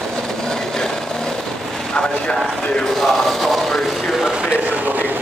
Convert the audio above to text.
You can have a chance to stop through Stuart McPherson looking.